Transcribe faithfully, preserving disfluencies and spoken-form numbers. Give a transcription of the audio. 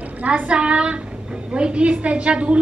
Nasa waitlisted siya dulo.